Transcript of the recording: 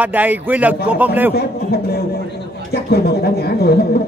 Đầy quy lực của Phong Liêu. Chắc khu vực đã ngã người hết.